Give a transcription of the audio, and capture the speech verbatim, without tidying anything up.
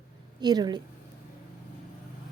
ಈರುಳ್ಳಿ.